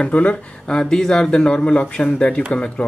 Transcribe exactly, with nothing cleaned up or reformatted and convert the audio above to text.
Controller. Uh, these are the normal option that you come across.